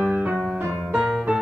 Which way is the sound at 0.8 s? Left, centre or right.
Centre.